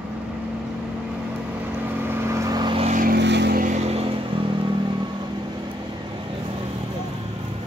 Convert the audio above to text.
(no speech)